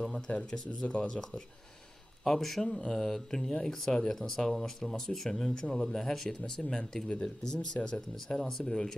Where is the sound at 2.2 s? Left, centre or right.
Centre.